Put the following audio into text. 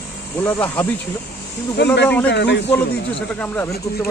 বোলাররা হাবি ছিল, কিন্তু বোলাররা অনেক লুজ বলও দিয়েছে, সেটাকে আমরা অ্যাভেল করতে।